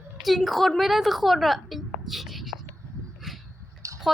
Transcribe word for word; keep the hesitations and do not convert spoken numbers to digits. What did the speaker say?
ยิงคนไม่ได้สักคนอะ